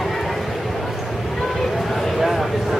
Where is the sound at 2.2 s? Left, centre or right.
Centre.